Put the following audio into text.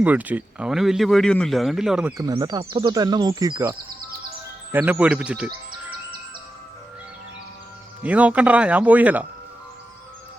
പേടിച്ചു. അവന് വലിയ പേടിയൊന്നുമില്ല. കണ്ടില്ല അവിടെ നിൽക്കുന്നത്. എന്നിട്ട് അപ്പം തൊട്ട് എന്നെ നോക്കി നിൽക്കുക, എന്നെ പേടിപ്പിച്ചിട്ട്. നീ നോക്കണ്ടടാ, ഞാൻ പോയല്ല.